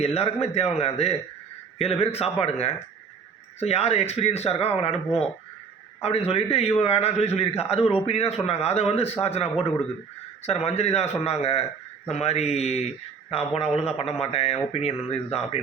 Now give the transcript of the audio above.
எல்லாருக்குமே தேவைங்க. அது 7 பேருக்கு சாப்பாடுங்க. ஸோ யார் எக்ஸ்பீரியன்ஸாக இருக்கோ அவங்கள அனுப்புவோம் அப்படின்னு சொல்லிட்டு இவ வேணாம்னு சொல்லியிருக்கா. அது ஒரு ஒப்பீனியனாக சொன்னாங்க. அதை வந்து சாச்சனா போட்டு கொடுக்குது. சார் மஞ்சரி தான் சொன்னாங்க, இந்த மாதிரி நான் போனால் ஒழுங்காக பண்ண மாட்டேன், ஒப்பீனியன் வந்து இதுதான் அப்படின்னு.